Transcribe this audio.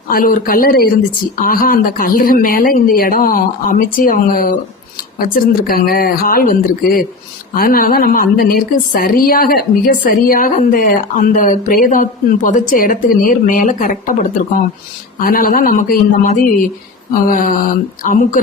அதுல ஒரு கல்லறை இருந்துச்சு. ஆகா, அந்த கல்லறை மேல இந்த இடம் அமைச்சு அவங்க வச்சிருந்திருக்காங்க, ஹால் வந்திருக்கு. அதனாலதான் நம்ம அந்த நேருக்கு சரியாக, மிக சரியாக அந்த அந்த பிரேதம் புதைச்ச இடத்துக்கு நேர் மேல கரெக்டா படுத்திருக்கோம். அதனாலதான் நமக்கு இந்த மாதிரி அமுக்குற.